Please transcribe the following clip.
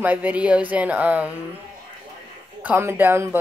My videos and comment down